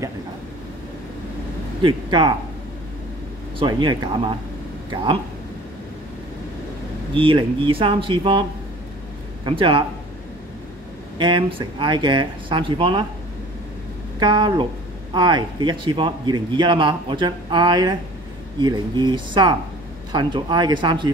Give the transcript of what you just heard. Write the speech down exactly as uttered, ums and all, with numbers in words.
嚟㗎，跟住加，所以已經係減啊，減二零二三次方，咁之後啦，m 乘 I 嘅三次方啦，加六 I 嘅一次方，二零二一啊嘛，我將 I 咧二零二三褪做 I 嘅三次。